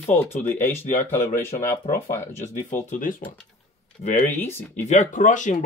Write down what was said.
Default to the HDR calibration app profile. Just default to this one. Very easy. If you're crushing